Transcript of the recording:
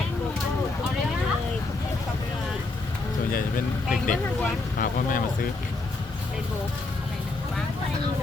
ส่วนใหญ่จะเป็นเด็กๆ พาพ่อแม่มาซื้อ